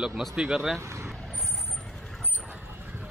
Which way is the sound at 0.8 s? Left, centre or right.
Right.